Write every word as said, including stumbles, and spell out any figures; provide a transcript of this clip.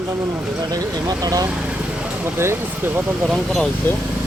মধ্যে গাড়ি এই মাথাটার মধ্যে স্প্রে বোতল রং করা হয়েছে।